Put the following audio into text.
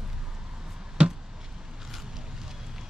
(no speech)